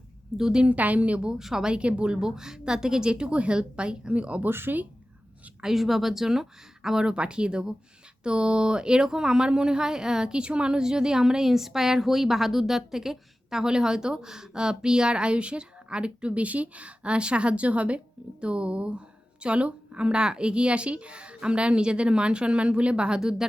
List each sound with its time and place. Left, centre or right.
0.3 s speech: centre
0.7 s speech: right
1.4 s speech: centre; by 2.1 s right
2.2 s speech: centre
4.4 s speech: right
5.6 s speech: centre
7.0 s speech: centre